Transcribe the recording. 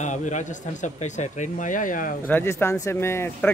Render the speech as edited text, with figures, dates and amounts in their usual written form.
अभी राजस्थान सब कैसा है, ट्रेन में आया या? राजस्थान से मैं ट्रक।